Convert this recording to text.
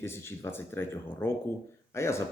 2023 року, а я.